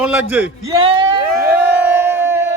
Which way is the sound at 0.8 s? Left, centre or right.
Centre.